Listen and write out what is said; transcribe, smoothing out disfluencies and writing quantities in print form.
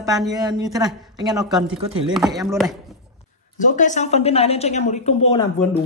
Japan như thế này. Anh em nào cần thì có thể liên hệ em luôn này. Rồi ok, sang phần bên này lên cho anh em một cái combo làm vườn đủ.